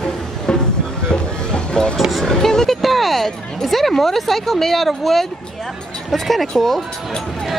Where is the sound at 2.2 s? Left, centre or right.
Centre.